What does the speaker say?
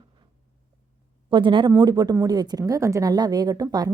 கொஞ்சம் நேரம் மூடி போட்டு மூடி வச்சுருங்க. கொஞ்சம் நல்லா வேகட்டும். பாருங்கள்.